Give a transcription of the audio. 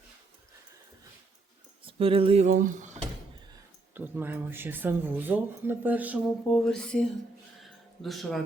З переливом. Тут маємо ще санвузол на першому поверсі. Душова.